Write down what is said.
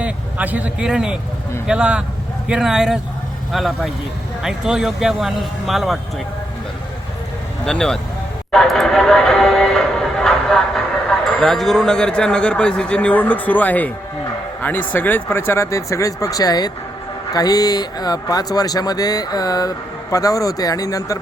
आशेचं किरण आहे, त्याला किरण आहेरच आला पाहिजे आणि तो योग्य माणूस मला वाटतोय. धन्यवाद. राजगुरुनगरच्या नगर परिषदेची निवडणूक सुरू आहे आणि सगळेच प्रचारात आहेत, सगळेच पक्ष आहेत. काही 5 वर्षामध्ये पदावर होते आणि नंतर.